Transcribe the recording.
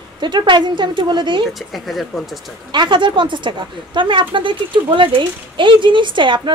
তো এটার প্রাইসিংটা আমি একটু বলে দিই। এটা হচ্ছে 1050 টাকা। 1050 টাকা। তো আমি আপনাদেরকে একটু বলে দিই, এই জিনিসটাই আপনারা।